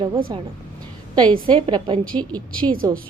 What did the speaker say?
जाण. तैसे प्रपंची इच्छी जो.